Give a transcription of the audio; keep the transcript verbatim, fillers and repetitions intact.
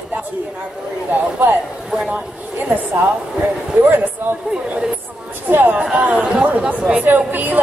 That would be in our burrito, but we're not in the South. We're, we were in the South. So, um, so we.